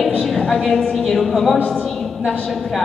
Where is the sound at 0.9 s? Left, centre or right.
Centre.